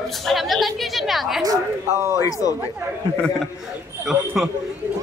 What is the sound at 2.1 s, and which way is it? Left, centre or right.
Speech, left.